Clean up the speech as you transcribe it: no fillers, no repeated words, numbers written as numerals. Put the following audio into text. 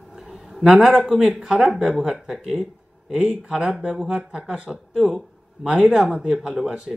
নানা রকমের খারাপ ব্যবহার থাকে। এই খারাপ ব্যবহার থাকা সত্ত্বেও মায়েরা আমাদের ভালোবাসেন।